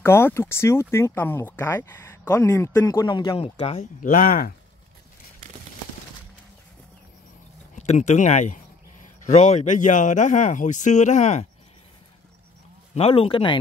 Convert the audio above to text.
Có chút xíu tiếng tăm một cái, có niềm tin của nông dân một cái là tin tưởng ngài. Rồi bây giờ đó ha, hồi xưa đó ha, nói luôn cái này.